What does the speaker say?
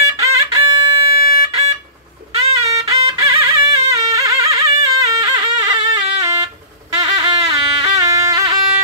(no speech)